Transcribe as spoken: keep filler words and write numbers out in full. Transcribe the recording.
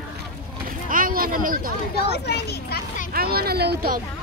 I want a little dog. I want a little dog.